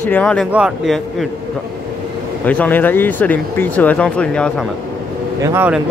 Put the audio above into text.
7连号连挂联运回送列车140B 次回送出饮料厂的连号连。